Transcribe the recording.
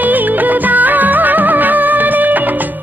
இங்குதானே.